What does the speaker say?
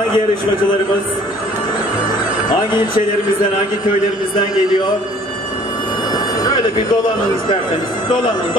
Hangi yarışmacılarımız, hangi ilçelerimizden, hangi köylerimizden geliyor? Şöyle bir dolanın isterseniz. Siz dolanın.